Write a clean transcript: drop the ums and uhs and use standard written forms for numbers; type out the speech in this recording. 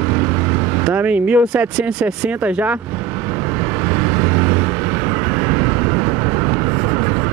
Estamos em 1760 já.